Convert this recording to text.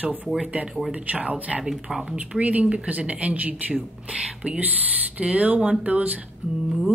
So forth, that or the child's having problems breathing because of an NG tube. But you still want those